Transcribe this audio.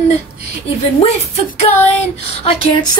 Even with a gun, I can't.